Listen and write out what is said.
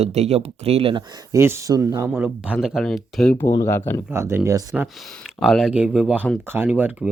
దెయ్యపు క్రియలైన యేసు నామములో బంధకాలని తెగిపోవును కాకని ప్రార్థన చేస్తున్నా. అలాగే వివాహం కాని వారికి.